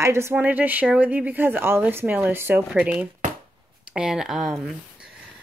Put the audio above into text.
I just wanted to share with you because all this mail is so pretty. And